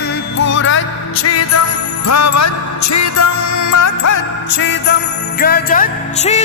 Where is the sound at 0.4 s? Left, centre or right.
Left.